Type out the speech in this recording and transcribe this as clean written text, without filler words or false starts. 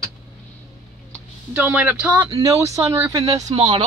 Dome light up top, no sunroof in this model.